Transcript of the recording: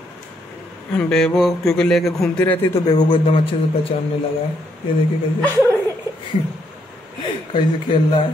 बेबो क्योंकि लेके घूमती रहती है तो बेबो को एकदम अच्छे से पहचानने लगा है। ये देखिए कैसे कैसे खेल रहा है।